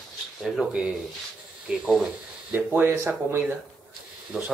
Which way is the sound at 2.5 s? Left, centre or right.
Right.